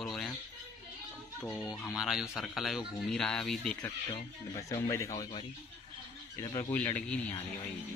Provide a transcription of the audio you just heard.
हो रहे हैं। तो हमारा जो सर्कल है वो घूम ही रहा है अभी, देख सकते हो। बस भाई दिखाओ एक बारी, इधर पर कोई लड़की नहीं आ रही है भाई।